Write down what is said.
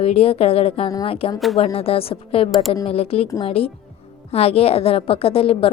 Video ಕೆಳಗಡೆ ಕಾಣುವ ಕೆಂಪು ಬಣ್ಣದ ಸಬ್ಸ್ಕ್ರೈಬ್ ಬಟನ್ ಮೇಲೆ ಕ್ಲಿಕ್ ಮಾಡಿ, ಹಾಗೆ ಅದರ ಪಕ್ಕದಲ್ಲಿ ಬರುವ.